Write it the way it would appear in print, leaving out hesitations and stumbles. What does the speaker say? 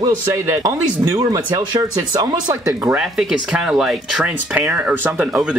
Will say that on these newer Mattel shirts, it's almost like the graphic is kind of like transparent or something over the